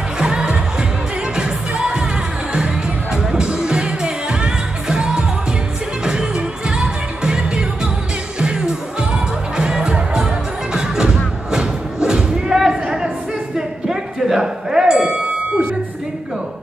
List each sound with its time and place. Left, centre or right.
0.2 s music: centre
1.8 s music: centre
3.2 s music: centre
6.7 s music: centre
11.5 s a sound: centre
13.6 s music: centre